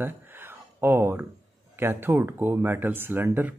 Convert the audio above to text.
है और कैथोड को मेटल सिलेंडर।